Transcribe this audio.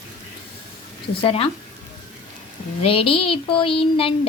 చూసారా, రెడీ అయిపోయిందండి.